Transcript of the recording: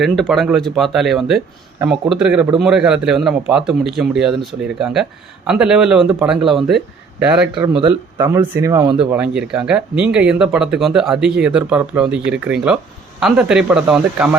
2 படங்களை வச்சு பார்த்தாலே வந்து நம்ம கொடுத்துருக்கிற விடுமுறை காலத்தில் வந்து நம்ம பார்த்து முடிக்க முடியாதுன்னு சொல்லியிருக்காங்க. அந்த லெவலில் வந்து படங்களை வந்து டைரக்டர் முதல் தமிழ் சினிமா வந்து வழங்கியிருக்காங்க. நீங்கள் எந்த படத்துக்கு வந்து அதிக எதிர்பார்ப்பில் வந்து இருக்கிறீங்களோ அந்த திரைப்படத்தை வந்து கமெண்ட்.